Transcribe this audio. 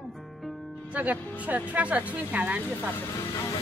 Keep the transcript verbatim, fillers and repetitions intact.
这个全全是纯天然绿色食品。